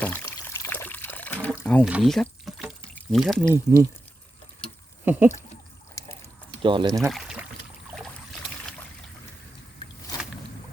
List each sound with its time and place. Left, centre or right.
0.0 s water: centre
1.9 s pour: centre
3.5 s speech: centre
5.0 s a sound: centre
6.6 s speech: right
7.1 s pour: centre